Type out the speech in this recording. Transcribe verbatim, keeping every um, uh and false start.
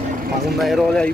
Vamos um Neroli aí.